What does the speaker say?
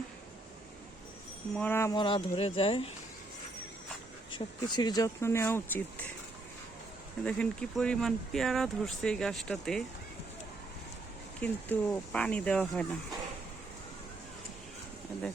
মরা মরা ধরে যায়। সব কিছুর যত্ন নেওয়া উচিত। দেখেন কি পরিমাণ পেয়ারা ধরছে এই গাছটাতে, কিন্তু পানি দেওয়া হয় না।